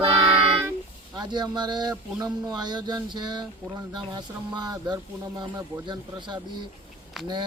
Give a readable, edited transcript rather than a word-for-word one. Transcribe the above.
આજે અમારે પૂનમનું આયોજન છે પૂરણધામ આશ્રમમાં. દર પૂનમે અમે ભોજન પ્રસાદી ને.